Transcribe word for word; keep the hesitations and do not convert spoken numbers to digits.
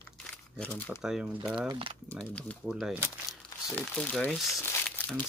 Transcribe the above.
Meron pa tayong dab na ibang kulay. So ito guys, ang